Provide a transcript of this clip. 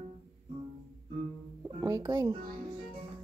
Where are you going?